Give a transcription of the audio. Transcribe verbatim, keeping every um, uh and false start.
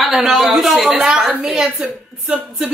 No, you don't allow a man to, to, to be.